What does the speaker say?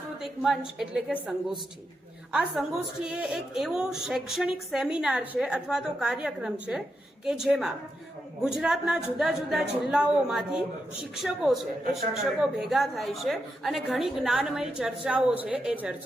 સાંસ્કૃતિક મંચ એટલે કે સંગોષ્ઠી. આ સંગોષ્ઠી એ એક એવો શૈક્ષણિક સેમિનાર છે અથવા તો કાર્યક્રમ છે કે જેમાં ગુજરાતના જુદા જુદા જિલ્લાઓમાંથી શિક્ષકો છે, એ શિક્ષકો ભેગા થાય છે અને ઘણી જ્ઞાનમય ચર્ચાઓ છે એ ચર્ચા.